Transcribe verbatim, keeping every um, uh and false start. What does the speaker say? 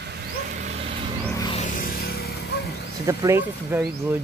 So the place is very good.